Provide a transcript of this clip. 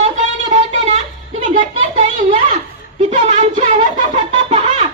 कळकळीने बोलते ना, तुम्ही घटनास्थळी या, तिथं आमची अवस्था स्वतः पहा.